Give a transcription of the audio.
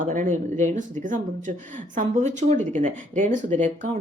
അതാണ് രേണുസുധിക്ക് സംഭവിച്ചുകൊണ്ടിരിക്കുന്നത്. രേണുസുധിയുടെ അക്കൗണ്ട്.